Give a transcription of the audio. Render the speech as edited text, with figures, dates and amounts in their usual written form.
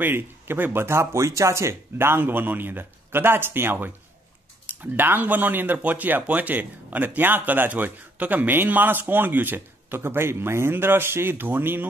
પડી કે ભાઈ બધા પહોંચ્યા છે ડાંગ વનોની અંદર, કદાચ ત્યાં હોય. ડાંગ વનોની અંદર પહોંચે અને ત્યાં કદાચ હોય તો કે મેઇન માણસ કોણ ગયું છે? તો કે ભાઈ મહેન્દ્રસિંહ ધોનીનું.